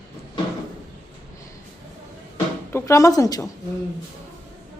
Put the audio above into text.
টুকরা মাছ আনছো?